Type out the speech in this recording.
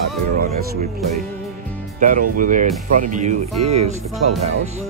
Later on as we play. That over there in front of you is the clubhouse.